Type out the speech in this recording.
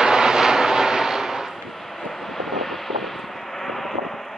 (no speech)